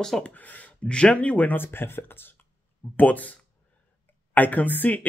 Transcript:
What's up? Germany were not perfect, but I can see.